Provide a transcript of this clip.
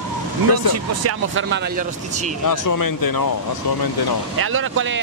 Non ci possiamo fermare agli arrosticini. Assolutamente no, assolutamente no. E allora qual è